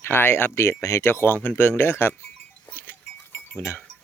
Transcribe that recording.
ถ่ายอัปเดตไปให้เจ้าของเพิ่นเบิ่งเด้อครับ พู้นนะ